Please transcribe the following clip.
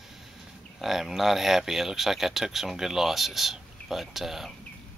I am not happy. It looks like I took some good losses, but.